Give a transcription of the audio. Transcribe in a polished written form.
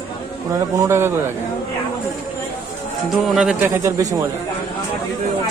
ওনারা 15 টাকা করে রাখে, কিন্তু ওনাদেরটা খাইতে আর বেশি মজা।